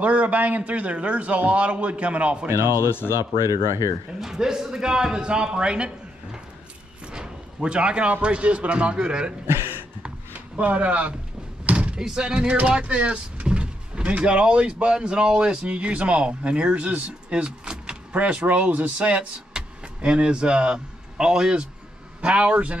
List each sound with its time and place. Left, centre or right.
0.0 s speech: right
2.4 s speech: right
4.2 s speech: centre
7.1 s speech: centre
10.0 s a sound: right
11.6 s door: right
12.0 s speech: centre